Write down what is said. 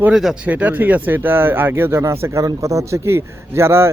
পড়ে যাচ্ছে, এটা ঠিক আছে, এটা আগেও জানা আছে। কারণ কথা হচ্ছে কি, যারা